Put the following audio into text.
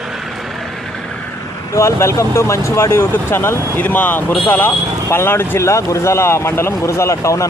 Welcome to Manchivadu YouTube channel. ఇది మా గురజాల, పల్నాడు జిల్లా, గురజాల మండలం, గురజాల టౌన్.